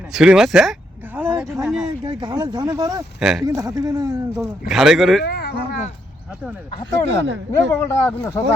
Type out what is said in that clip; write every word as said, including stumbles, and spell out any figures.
ছুরি মাছ, হ্যাঁ। ঘাড়ে ঠাঙে ঘাড়ে ঝানে পারে। হ্যাঁ। কিন্তু হাতে বেনে দৌড়। ঘাড়ে করে। হাতেও নেবে।